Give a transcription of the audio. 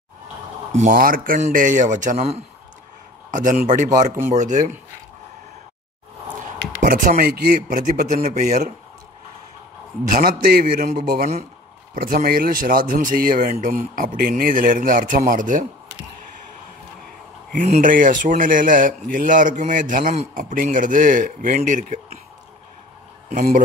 மார்க்கண்டேய வச்சனம். அதன்படி பார்க்கும் பொழுது பிரதமைக்கு பிரதிபத்துன்னு பெயர். தனத்தை விரும்புபவன் பிரதமையில் சிராத்தம் செய்ய வேண்டும் அப்படின்னு இதிலிருந்து அர்த்தமாறுது. இன்றைய சூழ்நிலையில் எல்லாருக்குமே தனம் அப்படிங்கிறது வேண்டியிருக்கு. நம்மளோட.